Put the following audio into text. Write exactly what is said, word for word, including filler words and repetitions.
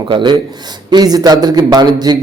কালে এই যে তাদেরকে বাণিজ্যিক।